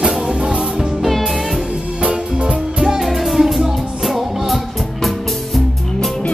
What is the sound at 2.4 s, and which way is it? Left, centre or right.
Music, right.